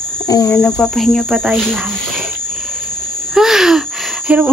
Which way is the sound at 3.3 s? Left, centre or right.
Centre.